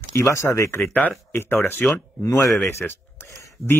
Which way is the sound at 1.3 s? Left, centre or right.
Left.